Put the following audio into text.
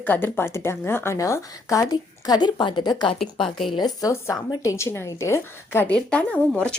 கதிர் பார்த்துட்டாங்க. ஆனால் கதிர் பார்த்ததை கார்த்திக் பார்க்க இல்லை. ஸோ செம்ம டென்ஷன் ஆகிட்டு கதிர் தனாவை முறைச்சி.